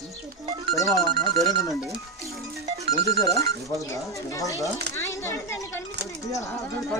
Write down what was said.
సరే మామ, ధైర్యంగా ఉండండి. భోంచేసారా? వినపడుతుందా? వినపడుతుందా?